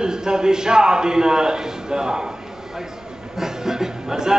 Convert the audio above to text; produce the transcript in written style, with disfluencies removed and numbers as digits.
بشعبنا إبداعا. ما زال.